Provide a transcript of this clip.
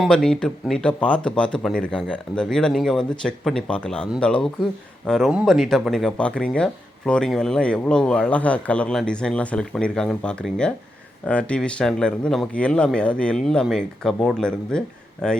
ரொம்ப நீட்டாக பார்த்து பார்த்து பண்ணியிருக்காங்க. அந்த வீடை நீங்கள் வந்து செக் பண்ணி பார்க்கலாம். அந்த அளவுக்கு ரொம்ப நீட்டாக பண்ணியிருக்காங்க. பார்க்குறீங்க, ஃப்ளோரிங் வேலையெல்லாம் எவ்வளோ அழகாக கலர்லாம் டிசைன்லாம் செலக்ட் பண்ணியிருக்காங்கன்னு பார்க்குறீங்க. டிவி ஸ்டாண்டில் இருந்து நமக்கு எல்லாமே, அதாவது எல்லாமே கபோர்டில் இருந்து.